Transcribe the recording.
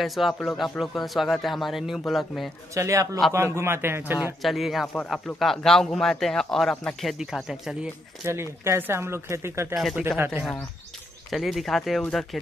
कैसे हो आप लोग? आप लोग का स्वागत है हमारे न्यू ब्लॉग में। चलिए आप लोग को हम घुमाते हैं। चलिए। हाँ, चलिए यहाँ पर आप लोग का गांव घुमाते हैं और अपना खेत दिखाते हैं। चलिए। चलिए कैसे हम लोग खेती करते हैं आपको दिखाते हैं। हाँ, चलिए दिखाते हैं उधर खेत।